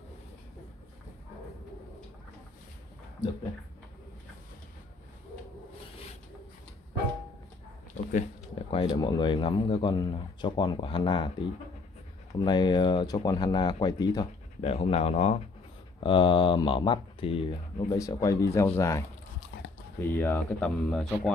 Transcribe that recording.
Được đấy. Ok, để quay để mọi người ngắm cái con chó con của Hana tí. Hôm nay cho con Hana quay tí thôi, để hôm nào nó mở mắt thì lúc đấy sẽ quay video dài. Vì cái tầm cho con.